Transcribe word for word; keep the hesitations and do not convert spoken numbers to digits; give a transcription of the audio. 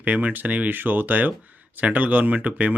Payments అనేవి issue అవుతాయో central government payment.